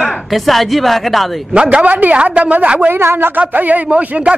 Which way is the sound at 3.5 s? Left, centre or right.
Right.